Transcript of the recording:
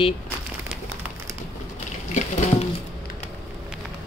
அப்புறம்.